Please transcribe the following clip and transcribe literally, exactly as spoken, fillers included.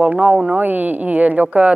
El nou, no? I, i allò que